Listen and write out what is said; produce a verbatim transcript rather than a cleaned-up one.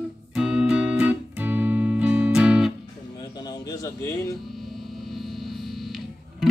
Nimeweka naongeza gain.